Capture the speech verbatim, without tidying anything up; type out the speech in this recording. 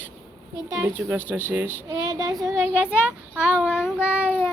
এটা লিচু গাছটা শেষ। এটা শুকিয়ে গেছে আর।